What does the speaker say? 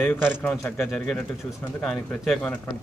Live కార్యక్రమం చక్కగా జరిగేటట్టు చూసినందుకు ఆయనకి ప్రత్యేకమైనటువంటి.